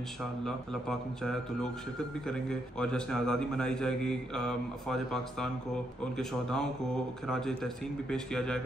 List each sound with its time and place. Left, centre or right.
0.5 s a man's voice: centre